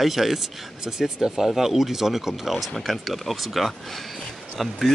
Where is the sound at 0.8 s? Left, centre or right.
Centre.